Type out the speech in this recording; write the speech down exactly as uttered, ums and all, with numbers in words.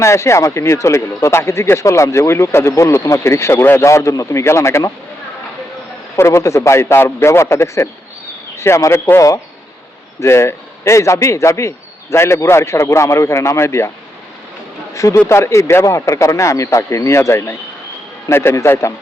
এসে আমাকে নিয়ে চলে গেল। তো তাকে জিজ্ঞেস করলাম যে ওই লোকটা যে বললো তোমাকে রিক্সা ঘুরায় যাওয়ার জন্য, তুমি গেলা না কেন? পরে বলতেছে, ভাই তার ব্যবহারটা দেখছেন, সে আমারে ক যে এই যাবি যাবি, যাইলে ঘুরা রিক্সাটা ঘুরা আমার ওইখানে নামাই দিয়া। শুধু তার এই ব্যবহারটার কারণে আমি তাকে নিয়ে যাই নাই, নাইতে আমি যাইতাম।